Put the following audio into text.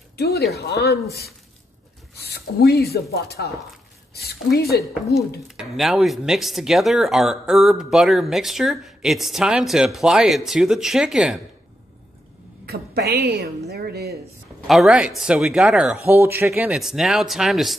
Do it with your hands. Squeeze the butter. Squeeze it good. Now we've mixed together our herb butter mixture. It's time to apply it to the chicken. Kabam! There it is. All right, so we got our whole chicken. It's now time to